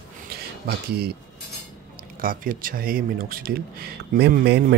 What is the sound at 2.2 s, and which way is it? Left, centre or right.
Speech, right.